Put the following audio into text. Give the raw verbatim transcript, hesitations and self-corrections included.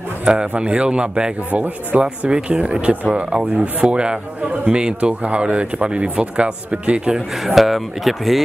Uh, van heel nabij gevolgd de laatste weken. Ik heb uh, al jullie fora mee in toog gehouden. Ik heb al jullie vodcasts bekeken. Um, ik heb heel